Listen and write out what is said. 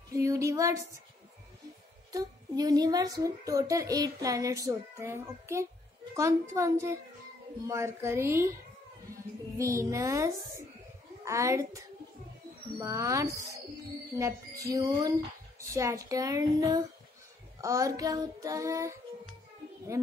Universe, तो universe में total 8 planets होते हैं। ओके, कौन कौन से? Mercury, Venus, Earth, Mars, Neptune, Saturn और क्या होता है?